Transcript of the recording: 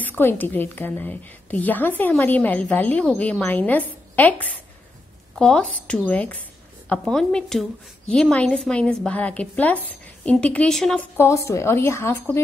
इसको इंटीग्रेट करना है। तो यहां से हमारी वैल्यू हो गई minus x cos 2x upon में 2, ये माइनस माइनस बाहर आके plus integration of cos 2 और ये हाफ को भी।